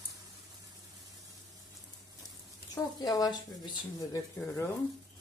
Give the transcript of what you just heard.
Çok yavaş bir biçimde döküyorum.